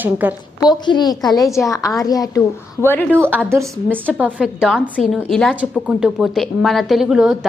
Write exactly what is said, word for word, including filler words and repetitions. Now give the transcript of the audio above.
Shankar. Pokiri, Khaleja, Arya two, Varudu, Adhurs, mister perfect, don Seenu ఇలా చెప్పుకుంటూ పోతే మన తెలుగులో.